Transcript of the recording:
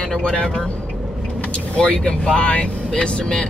Or you can buy the instrument.